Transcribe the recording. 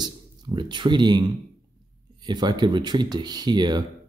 Retreating, if I could retreat to here,